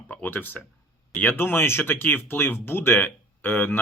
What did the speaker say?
От і все. Я думаю, що такий вплив буде.